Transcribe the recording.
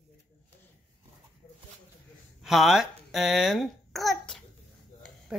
Hot and good.